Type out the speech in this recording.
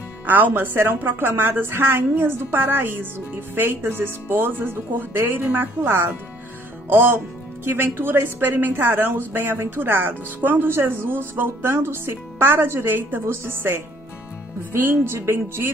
Almas serão proclamadas rainhas do paraíso e feitas esposas do Cordeiro Imaculado. Oh, que ventura experimentarão os bem-aventurados, quando Jesus, voltando-se para a direita, vos disser: Vinde,